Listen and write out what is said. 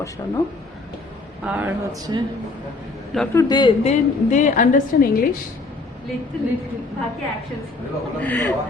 বসানো। আর হচ্ছে doctor, they understand English? Little, little. বাকি actions.